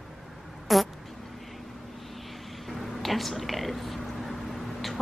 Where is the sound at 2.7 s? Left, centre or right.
Centre.